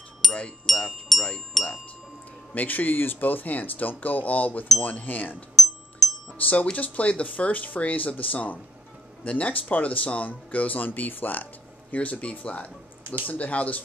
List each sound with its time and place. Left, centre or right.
0.2 s a sound: centre
0.7 s speech: centre
2.5 s speech: left
6.0 s chime: centre
6.3 s speech: left